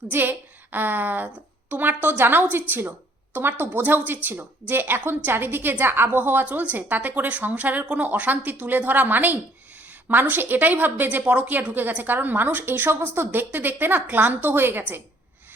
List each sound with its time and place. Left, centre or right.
0.1 s a woman's voice: right